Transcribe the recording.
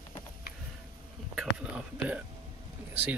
Cover that up a bit. You can see.